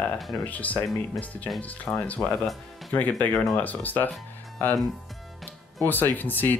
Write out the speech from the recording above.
And it would just say meet Mr. James's clients, whatever. You can make it bigger and all that sort of stuff. Also, you can see